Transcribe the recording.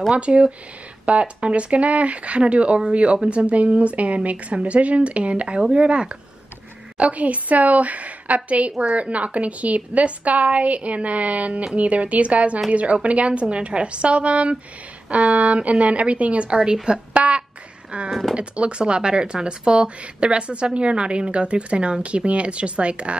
I want to, but I'm just gonna kind of do an overview, open some things, and make some decisions, and I will be right back. Okay, so update, we're not gonna keep this guy, and then neither of these guys. None of these are open again, so I'm gonna try to sell them. And then everything is already put back. It looks a lot better. It's not as full. The rest of the stuff in here I'm not even gonna go through because I know I'm keeping it. It's just like